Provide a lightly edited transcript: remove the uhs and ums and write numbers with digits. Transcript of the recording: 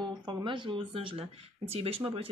وفرماج والزنجلان. انت باش ما بغيتي.